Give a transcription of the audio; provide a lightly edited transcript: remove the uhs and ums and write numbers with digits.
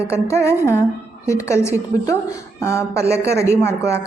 ಅಂತೇಳಿ ಹಿಟ್ಟು ಕಲಸಿಟ್ಬಿಟ್ಟು ಪಲ್ಯಕ್ಕೆ ರೆಡಿ ಮಾಡ್ಕೊಳಕ್ಕೆ.